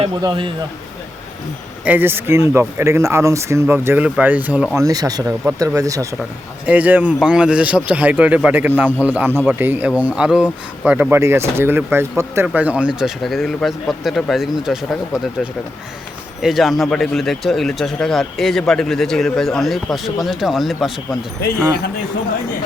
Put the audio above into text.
এই যে screen box, এটা কিন্তু আরং স্ক্রিন বক্স, যেগুলো প্রাইস হলো অনলি 700 টাকা, প্রত্যেক প্রাইসে 700 টাকা। এই যে বাংলাদেশের সবচেয়ে হাই কোয়ালিটির বাটিকের নাম হলো আনহা বাটিক, এবং আরও কয়েকটা বাটিক আছে যেগুলির প্রাইস প্রত্যেকের প্রাইস অনলি 600 টাকা। যেগুলো প্রাইস প্রত্যেকটা প্রাইস কিন্তু 600 টাকা, প্রত্যেক 600 টাকা। এই যে আন্না বাটিগুলো দেখছো, এগুলো 600 টাকা। আর এই যে বাটিগুলো দেখছো, এগুলো প্রাইস অনলি 550 টাকা, অনলি 550। হ্যাঁ।